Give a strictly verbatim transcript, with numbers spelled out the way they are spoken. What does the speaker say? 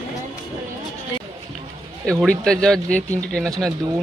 এই হরিদ্বার যাওয়ার যে তিনটে ট্রেন আছে না, দু।